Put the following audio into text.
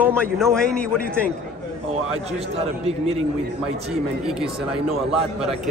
Loma, you know Haney. What do you think? Oh, I just had a big meeting with my team and Egis, and I know a lot, but I